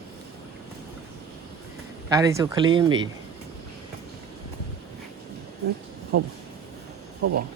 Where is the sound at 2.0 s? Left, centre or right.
Centre.